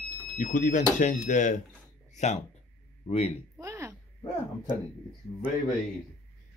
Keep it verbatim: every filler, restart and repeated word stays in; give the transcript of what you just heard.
You could even change the sound, really. Wow. Yeah, I'm telling you, it's very, very easy.